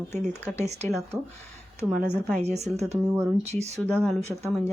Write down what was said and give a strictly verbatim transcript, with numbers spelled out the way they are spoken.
इतका टेस्टी लागतो. तुम्हाला जर पाहिजे असेल तर तुम्ही वरून चीजसुद्धा घालू शकता, म्हणजे.